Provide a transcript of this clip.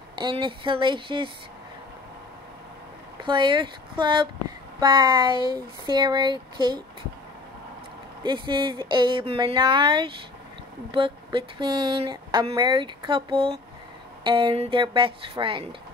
And the Salacious Players Club by Sarah Kate. This is a menage book between a married couple and their best friend.